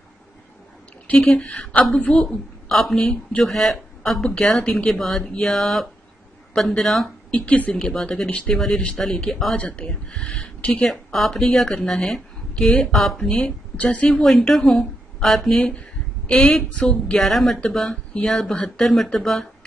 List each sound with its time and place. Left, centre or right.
1.1 s a woman's voice: centre
2.3 s a woman's voice: centre
4.9 s a woman's voice: centre
5.2 s a woman's voice: centre
5.5 s a woman's voice: centre
7.2 s a woman's voice: centre
7.7 s a woman's voice: centre
8.3 s a woman's voice: centre
9.6 s a woman's voice: left; by 13.3 s centre
13.3 s a woman's voice: centre
14.2 s a woman's voice: centre
17.2 s a woman's voice: centre